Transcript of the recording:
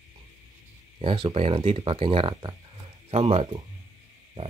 Ya, supaya nanti dipakainya rata. Sama tuh. Nah,